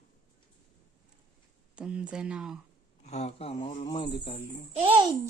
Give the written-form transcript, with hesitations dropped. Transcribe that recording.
तुमचं नाव. हा का, मग मेहंदी काढली.